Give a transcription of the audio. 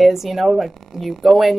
Is, you know, like you go in,